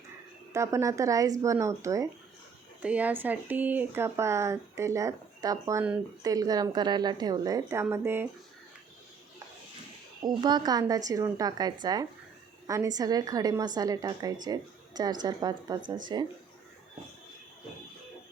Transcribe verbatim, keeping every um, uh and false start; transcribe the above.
तर आपण आता राईस बनवतो आहे. तर यासाठी एका पातेल्यात आपण तेल गरम करायला ठेवलं आहे. त्यामध्ये उभा कांदा चिरून टाकायचा आहे आणि सगळे खडे मसाले टाकायचे, चार चार पाच पाच असे.